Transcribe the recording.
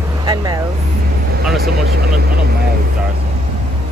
And miles. I know so much, I know miles or something.